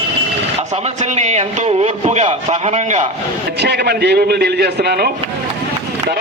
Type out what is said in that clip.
ఆ సమస్యల్ని ఎంతో ఓర్పుగా, సహనంగా ప్రత్యేకమైన జేబీలు తెలియజేస్తున్నాను.